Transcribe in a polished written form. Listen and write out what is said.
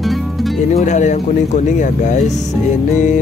Ini udah ada yang kuning-kuning ya guys. Ini